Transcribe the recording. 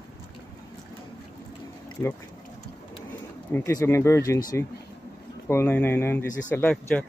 Look. In case of emergency, call 999. This is a life jacket.